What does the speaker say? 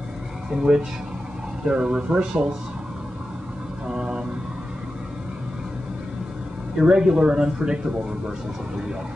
in which there are reversals, irregular and unpredictable reversals of the wheel.